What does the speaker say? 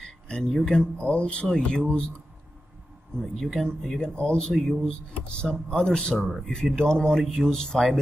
And you can also use some other server. If you don't want to use Firebase.